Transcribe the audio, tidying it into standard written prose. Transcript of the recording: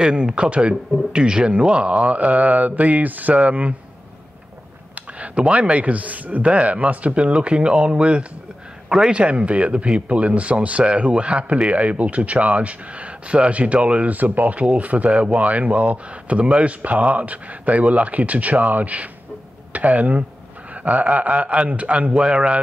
In Coteaux du Giennois, the winemakers there must have been looking on with great envy at the people in Sancerre who were happily able to charge $30 a bottle for their wine, while for the most part they were lucky to charge 10. And whereas